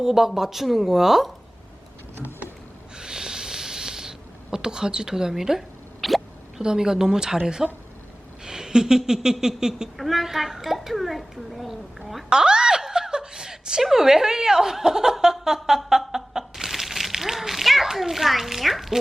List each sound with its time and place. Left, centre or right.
0.0 s speech: centre
3.0 s snort: centre
4.5 s speech: centre
5.3 s a sound: centre
6.6 s speech: centre
10.0 s speech: centre
12.3 s a sound: centre
13.9 s speech: centre
15.9 s a sound: centre
17.9 s a child's voice: centre